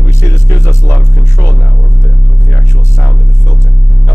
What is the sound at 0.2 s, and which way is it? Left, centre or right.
Music, left.